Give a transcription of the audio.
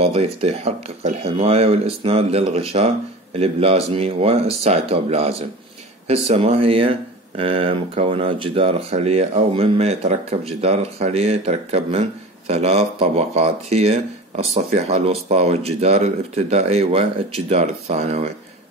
وظيفته يحقق الحماية والإسناد للغشاء البلازمي والسيتوبلازم. هسه ما هي مكونات جدار الخلية أو مما يتركب جدار الخلية؟ يتركب من ثلاث طبقات، هي الصفيحة الوسطى والجدار الابتدائي والجدار الثانوي.